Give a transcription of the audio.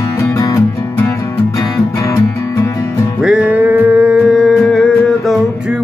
Well, don't you